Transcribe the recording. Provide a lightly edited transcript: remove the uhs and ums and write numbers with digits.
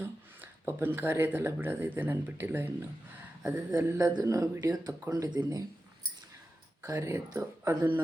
ಪಪ್ಪನ ಕಾರ್ಯದೆಲ್ಲ ಬಿಡೋದಿದೆ, ನಾನು ಬಿಟ್ಟಿಲ್ಲ ಇನ್ನು. ಅದೆಲ್ಲದನ್ನು ವಿಡಿಯೋ ತಕ್ಕೊಂಡಿದ್ದೀನಿ ಕಾರ್ಯದ್ದು ಅದನ್ನು.